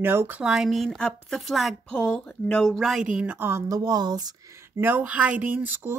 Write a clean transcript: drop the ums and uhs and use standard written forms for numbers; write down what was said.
No climbing up the flagpole, no writing on the walls, no hiding school.